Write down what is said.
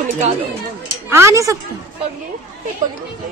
निकालो। आ नहीं सकता। पगलू।